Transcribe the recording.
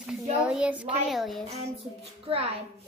Cornelius, Cornelius. And subscribe.